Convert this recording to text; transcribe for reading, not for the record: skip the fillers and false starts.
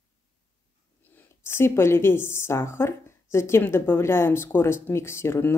Всыпали весь сахар, затем добавляем скорость миксеру.